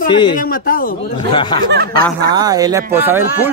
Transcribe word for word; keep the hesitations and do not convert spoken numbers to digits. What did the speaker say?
Sí. La que habían matado. Ajá, es la esposa del pulpo.